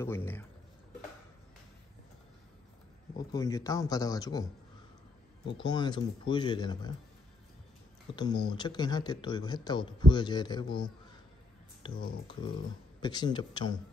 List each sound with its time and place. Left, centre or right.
0.0 s speech: centre
3.2 s speech: centre
5.6 s speech: centre
8.2 s speech: centre